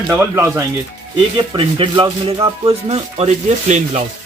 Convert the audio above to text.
Double blouse आएंगे, एक ये प्रिंटेड ब्लाउज मिलेगा आपको इसमें और एक ये प्लेन ब्लाउज।